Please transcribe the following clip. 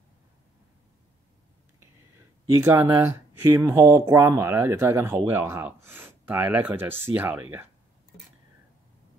依間咧 Hulme Hall Grammar 咧，亦都係間好嘅學校，但係咧佢就係私校嚟嘅。